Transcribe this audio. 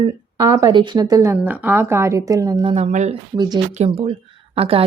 ആ പരീക്ഷണത്തിൽ നിന്ന്, ആ കാര്യത്തിൽ നിന്ന് നമ്മൾ വിജയിക്കുമ്പോൾ, ആ.